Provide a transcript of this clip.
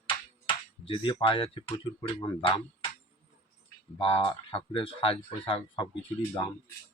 যদিও পাওয়া যাচ্ছে প্রচুর পরিমাণ দাম, বা ঠাকুরের সাজ পোশাক সব কিছুরই দাম।